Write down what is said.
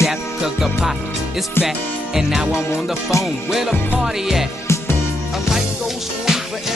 Cause the pocket is fat. And now I'm on the phone. Where the party at? A life goes on forever.